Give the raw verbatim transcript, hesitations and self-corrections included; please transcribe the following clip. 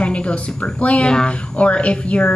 Trying to go super glam, Yeah. or if you're